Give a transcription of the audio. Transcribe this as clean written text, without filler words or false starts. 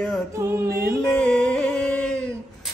तू मिले।